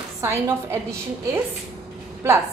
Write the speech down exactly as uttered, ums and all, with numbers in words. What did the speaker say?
Sign of addition is plus.